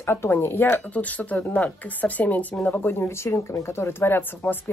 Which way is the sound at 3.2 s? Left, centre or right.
Left.